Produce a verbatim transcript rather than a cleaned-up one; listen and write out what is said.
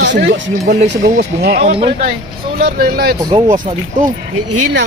Suga sa inyong balay sa gawas bungaan mo. Solar na light. Pagawas na dito. Hinang.